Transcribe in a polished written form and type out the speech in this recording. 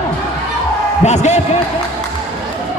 Basket.